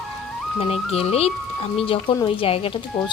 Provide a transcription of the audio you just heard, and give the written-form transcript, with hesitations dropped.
মানে গেলেই আমি যখন ওই জায়গাটাতে।